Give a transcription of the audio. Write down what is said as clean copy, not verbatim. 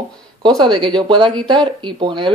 Cosa de que yo pueda quitar y poner.